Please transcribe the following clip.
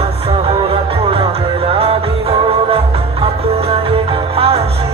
सा होगा थोड़ा मेरा भी होगा अपना ये।